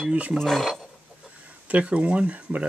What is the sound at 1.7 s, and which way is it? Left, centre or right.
Speech, right.